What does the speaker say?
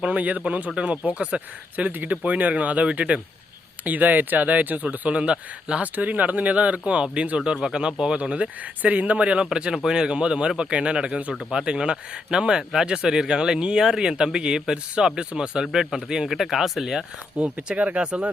பண்ணணும் ஏது பண்ணணும்னு சொல்லிட்டு நம்ம ஃபோக்கஸை செலுத்திக்கிட்டு போயினே இருக்கணும். அதை விட்டுட்டு இதாயிடுச்சு அதாயிடுச்சுன்னு சொல்லிட்டு சொல்லியிருந்தா லாஸ்ட் வரையும் நடந்துனே தான் இருக்கும் அப்படின்னு சொல்லிட்டு ஒரு பக்கம் தான் போக தோணுது. சரி, இந்த மாதிரியெல்லாம் பிரச்சனை போயினே இருக்கும்போது மறுபக்கம் என்ன நடக்குதுன்னு சொல்லிட்டு பார்த்தீங்கன்னா, நம்ம ராஜேஸ்வரி இருக்காங்களே, நீ யார் என் தம்பிக்கு பெருசாக அப்படியே சும்மா செலிப்ரேட் பண்ணுறது, எங்ககிட்ட காசு இல்லையா, உன் பிச்சைக்கார காசெல்லாம்.